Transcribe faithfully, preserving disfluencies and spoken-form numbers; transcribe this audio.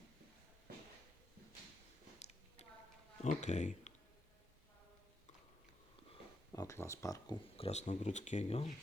Okej. Atlas Parku Krasnogrudzkiego.